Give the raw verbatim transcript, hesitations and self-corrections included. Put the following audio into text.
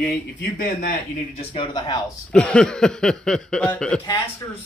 If you bend that, you need to just go to the house. Uh, but the casters.